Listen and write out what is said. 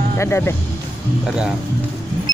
Dadah, Be. Dadah.